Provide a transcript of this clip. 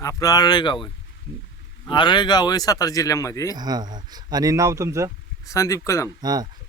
आपलं आरळे गाव आहे, आरळे गाव आहे सातारा जिल्ह्यामध्ये. हां हां आणि नाव तुमचं? संदीप कदम. हां.